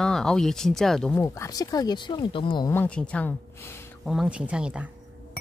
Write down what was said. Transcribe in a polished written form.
아우, 얘 진짜 너무 깜찍하게 수영이 너무 엉망진창이다.